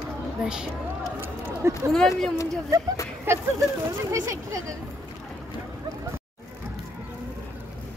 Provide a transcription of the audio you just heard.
5. Bunu ben biliyorum, bunu cevap. Katıldığınız için teşekkür ederim.